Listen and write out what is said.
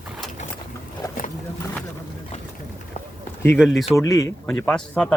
ही गल्ली सोडली म्हणजे 5-7.